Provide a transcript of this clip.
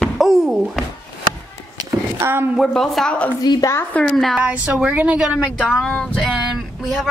Ooh. We're both out of the bathroom now. Guys, so we're gonna go to McDonald's and we have